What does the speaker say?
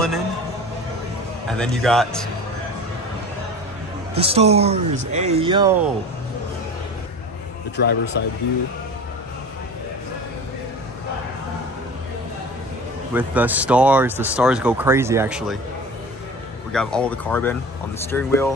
And then you got the stars, hey yo. The driver's side view. With the stars go crazy actually. We got all the carbon on the steering wheel.